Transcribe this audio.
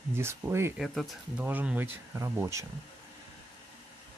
Дисплей этот должен быть рабочим.